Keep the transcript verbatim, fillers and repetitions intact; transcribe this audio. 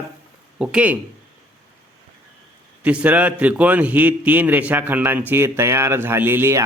Okay. तिसरं, त्रिकोण ही तीन रेषाखंडांची तयार झालेली.